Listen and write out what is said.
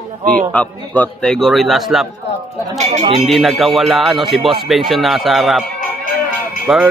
The up category last lap. Hindi nagkawala, ano, si Boss Benson nasa harap.